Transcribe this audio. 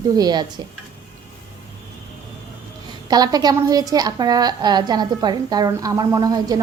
হয়ে আছে। কালারটা কেমন হয়েছে আপনারা জানাতে পারেন, কারণ আমার মনে হয় যেন।